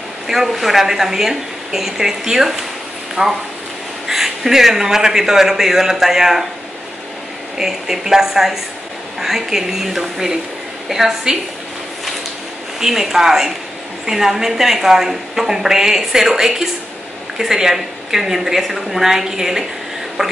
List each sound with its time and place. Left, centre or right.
0.3 s a woman's voice: centre
3.2 s speech: right
4.1 s a woman's voice: centre
7.5 s a woman's voice: centre
12.8 s a woman's voice: centre